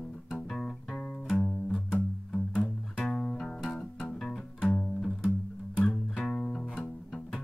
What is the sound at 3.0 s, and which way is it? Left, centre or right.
Music, centre.